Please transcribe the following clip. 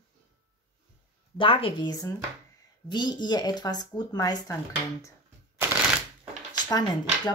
da gewesen, wie ihr etwas gut meistern könnt. Spannend. Ich glaube,